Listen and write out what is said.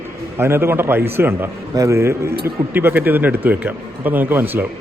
അതിനകത്ത് കൊണ്ട റൈസ് കണ്ട, അതായത് ഒരു കുട്ടി ബക്കറ്റ് ഇതിന്റെ അടുത്ത് വെക്കാം, അപ്പോൾ നിങ്ങൾക്ക് മനസ്സിലാവും.